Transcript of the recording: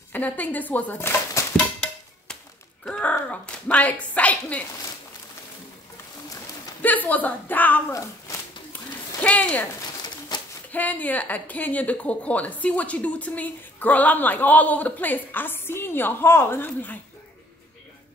And I think this was a girl, my excitement. This was $1. Kenya at Kenya Decor Corner. See what you do to me? Girl, I'm like all over the place. I seen your haul and I'm like,